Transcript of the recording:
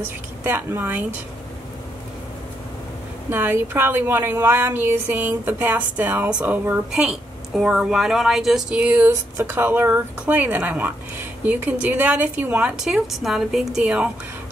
Just keep that in mind. Now you're probably wondering why I'm using the pastelles over paint, or why don't I just use the color clay that I want. You can do that if you want to, it's not a big deal.